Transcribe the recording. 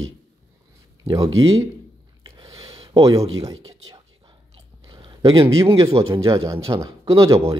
여기, 여기가 있겠지. 여기가. 여기는 미분계수가 존재하지 않잖아. 끊어져 버리.